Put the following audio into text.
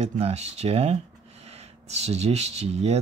19, 31.